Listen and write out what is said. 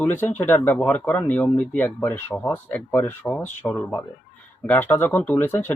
তুলেছেন সেটার ব্যবহার করার নিয়ম নীতি একবারে সহজ, একবারে সহজ সরলভাবে। গাছটা যখন তুলেছেন।